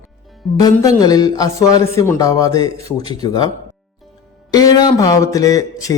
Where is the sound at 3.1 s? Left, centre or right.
Centre.